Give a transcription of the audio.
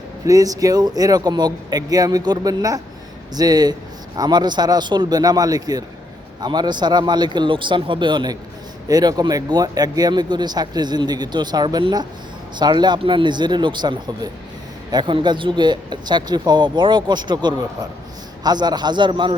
Please কেউ এরকম একঘেয়েমি করবেন না যে আমার সারা চলবে না মালিকের, আমার সারা মালিকের লোকসান হবে অনেক। এরকম একঘেয়েমি করে চাকরি জিন্দিগি তো ছাড়বেন না, ছাড়লে আপনার নিজেরই লোকসান হবে। এখনকার যুগে চাকরি পাওয়া বড় কষ্টকর ব্যাপার, হাজার হাজার মানুষ।